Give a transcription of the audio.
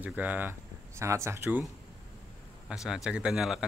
Juga sangat syahdu. Langsung aja kita nyalakan.